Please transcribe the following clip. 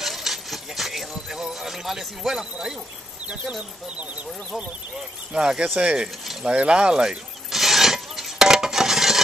Y es que esos animales sí vuelan por ahí, ya que les jodió solo. Nada, que se la el ala ahí.